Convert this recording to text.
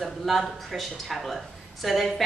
A blood pressure tablet. So they